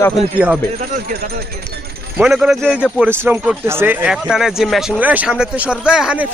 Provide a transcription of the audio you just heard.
তখন কি হবে? মনে করো যে এই যে পরিশ্রম করতেছে একটানে যে মেশিন সামনে তো সরদায় হানিফ।